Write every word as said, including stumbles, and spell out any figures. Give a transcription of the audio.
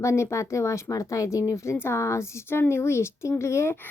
ಬನ್ನಿ, ಪಾತ್ರೆ ವಾಶ್ ಮಾಡ್ತಾ ಇದ್ದೀನಿ ಫ್ರೆಂಡ್ಸ್. ಆ ಸಿಸ್ಟರ್, ನೀವು ಎಷ್ಟು ತಿಂಗಳಿಗೆ?